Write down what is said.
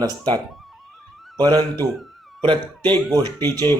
नसतात, परंतु प्रत्येक गोष्टीचे.